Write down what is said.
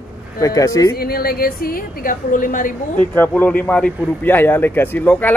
Legasi. Terus ini Legacy 35.000. 35.000 rupiah ya, Legasi lokal.